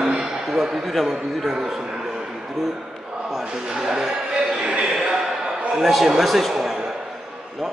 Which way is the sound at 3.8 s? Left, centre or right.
Centre.